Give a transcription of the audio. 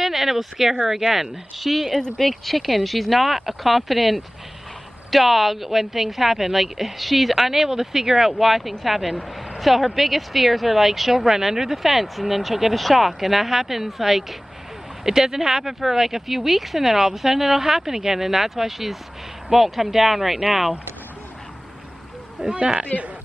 And it will scare her again. She is a big chicken. She's not a confident dog when things happen. Like, she's unable to figure out why things happen. So her biggest fears are like she'll run under the fence and then she'll get a shock. And that happens, like, it doesn't happen for like a few weeks and then all of a sudden it'll happen again. And that's why she's won't come down right now. What is that?